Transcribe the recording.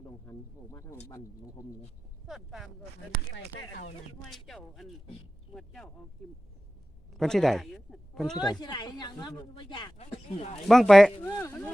ดงหันออกมาทางบ้านหนองคมนี่นะ ส่วนปาล์มรถไป ไปเอานะ ห้วยเจ้าอันหมวดเจ้าเอากิม เพิ่นสิได้เพิ่นสิได้ โอ้ยสิไหลอย่างเนาะมันบ่อยาก เบิ่งไป เออมัน